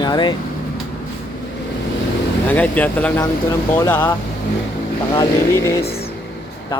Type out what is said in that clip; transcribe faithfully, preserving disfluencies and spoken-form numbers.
Nangyari. Yan guys, pinata lang namin ito ng bola ha. Saka lilinis.